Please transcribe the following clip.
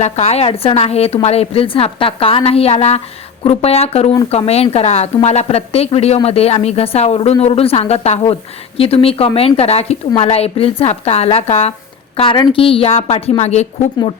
काय अडचण आहे, तुम्हाला एप्रिलचा हप्ता का नाही आला, कृपया करून कमेंट करा. तुम्हाला प्रत्येक व्हिडिओमध्ये आम्ही घसा ओरडून ओरडून सांगत आहोत की तुम्ही कमेंट करा की तुम्हाला एप्रिलचा हप्ता आला का, कारण की या पाठीमागे खूप मोठा.